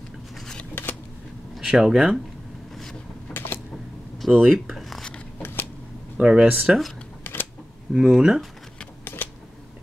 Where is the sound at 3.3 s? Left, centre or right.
Centre.